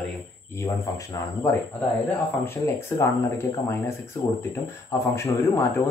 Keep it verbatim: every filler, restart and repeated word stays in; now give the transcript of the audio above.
പറയും? Even function ആണെന്ന് പറയും. അതായത് ആ ഫംഗ്ഷനിൽ എക്സ് കാണുന്നിടയ്ക്കൊക്കെ മൈനസ് എക്സ് കൊടുത്തിട്ടും ആ ഫംഗ്ഷൻ ഒരു മാറ്റവും.